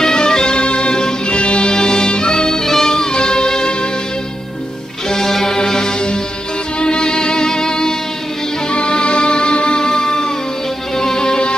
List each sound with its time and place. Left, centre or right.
0.0 s music: left
5.1 s music: centre